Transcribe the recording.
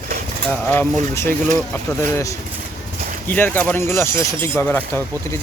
মূল বিষয়গুলো আপনাদের ক্লিয়ার কাভারিংগুলো আসলে সঠিকভাবে রাখতে হবে প্রতিটি।